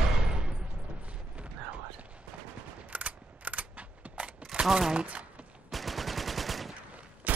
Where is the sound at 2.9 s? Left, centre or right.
Right.